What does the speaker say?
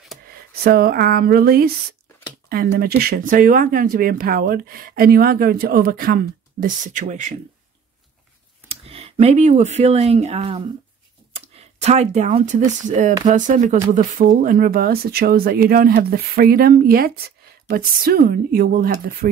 So release and the Magician. So you are going to be empowered and you are going to overcome this situation. Maybe you were feeling tied down to this person, because with the Fool in reverse, it shows that you don't have the freedom yet, but soon you will have the freedom.